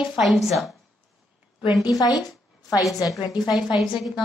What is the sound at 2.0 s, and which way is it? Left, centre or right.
Speech, left.